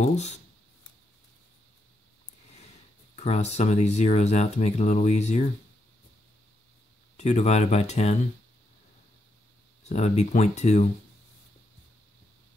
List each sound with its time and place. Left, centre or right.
0.0 s speech: left
3.2 s speech: left
7.2 s speech: left
9.8 s speech: left